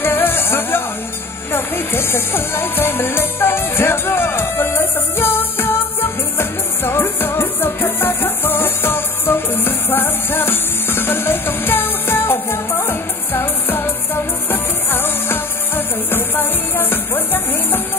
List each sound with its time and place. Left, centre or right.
0.0 s music: left